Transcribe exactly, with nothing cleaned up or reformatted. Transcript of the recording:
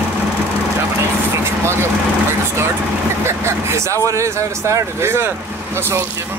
Japanese instruction manual, how to start. Is that what it is, how to start it, is yeah. it? That's all came in.